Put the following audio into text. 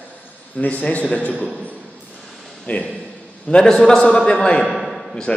Niscaya sudah cukup. Iya. Nggak ada surat-surat yang lain. Misalnya.